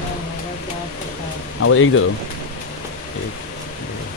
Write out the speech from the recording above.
हाँ, वो एक दे दो, एक।